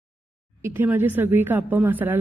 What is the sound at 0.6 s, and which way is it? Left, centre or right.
A woman's voice, centre.